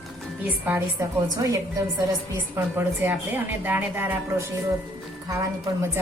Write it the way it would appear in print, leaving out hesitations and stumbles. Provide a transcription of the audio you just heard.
Piece પાડી શકો છો. એકદમ સરસ પીસ પણ પડશે આપણે અને દાણેદાર આપણો શીરો ખાવાની પણ મજા.